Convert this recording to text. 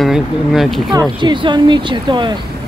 Neki kroz. Čim se on miče, to je.